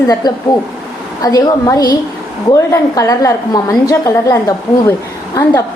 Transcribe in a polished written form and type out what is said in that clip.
இந்த இடத்துல பூ, அது ஏதோ மாதிரி கோல்டன் கலரில் இருக்குமா, மஞ்சள் கலரில் அந்த பூவு. அந்த